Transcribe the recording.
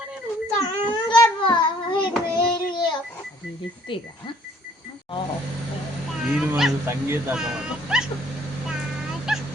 ನೀನು ಮಾಡೋದು ತಂಗಿ.